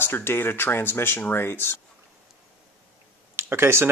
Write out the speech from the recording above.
Data transmission rates. Okay, so